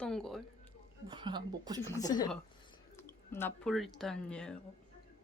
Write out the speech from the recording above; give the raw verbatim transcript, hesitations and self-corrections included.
어떤 걸? 몰라, 먹고 싶은 거 먹어. 나폴리탄이에요.